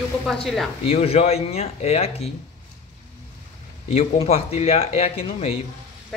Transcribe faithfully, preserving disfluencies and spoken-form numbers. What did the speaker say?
E o compartilhar? E o joinha é aqui. E o compartilhar é aqui no meio.